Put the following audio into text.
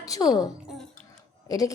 এটা।